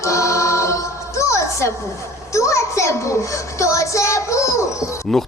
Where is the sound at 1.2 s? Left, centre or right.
Left.